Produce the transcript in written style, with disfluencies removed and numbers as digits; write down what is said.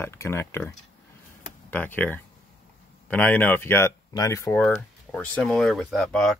That connector back here. But now you know, if you got 94 or similar with that box,